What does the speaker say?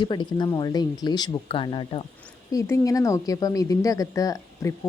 പഠിക്കുന്ന മോളുടെ ഇംഗ്ലീഷ് ബുക്കാണ് കേട്ടോ. അപ്പോൾ ഇതിങ്ങനെ നോക്കിയപ്പം ഇതിന്റെ അകത്ത്.